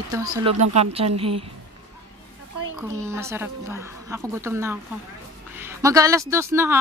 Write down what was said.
Ito sa loob ng Camp Chanhe. Kung masarap ba. Ako gutom na ako. Mag-alas 2 na ha.